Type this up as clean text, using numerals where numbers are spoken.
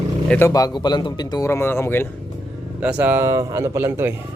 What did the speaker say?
Ito, bago pa lang tong pintura mga kamukil. Nasa ano pa lang to eh.